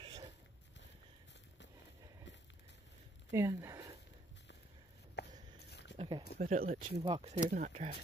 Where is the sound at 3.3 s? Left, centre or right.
Centre.